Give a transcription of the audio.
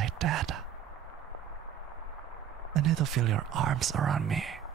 Like that. I need to feel your arms around me.